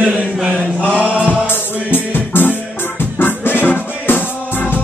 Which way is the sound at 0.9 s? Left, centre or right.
Right.